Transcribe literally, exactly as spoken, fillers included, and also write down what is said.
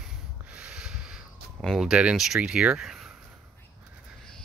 One little dead-end street here.